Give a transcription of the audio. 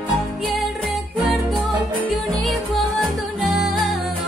Y el recuerdo de un hijo abandonado.